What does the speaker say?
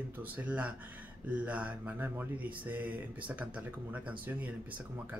Entonces la hermana de Molly dice, empieza a cantarle como una canción y él empieza como a